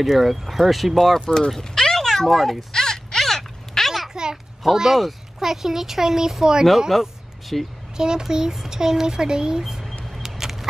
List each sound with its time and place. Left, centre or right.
0.0 s speech: centre
1.2 s speech: centre
1.6 s a sound: centre
4.1 s children playing: centre
4.6 s speech: centre
6.9 s a sound: centre
8.0 s speech: centre
9.6 s a sound: centre
10.1 s vehicle: centre